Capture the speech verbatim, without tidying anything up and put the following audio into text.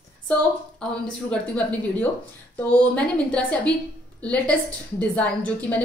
सो, अब हम शुरू करती हूँ मैं अपनी वीडियो। तो मैंने मिंत्रा से अभी लेटेस्ट डिज़ाइन जो कि मैंने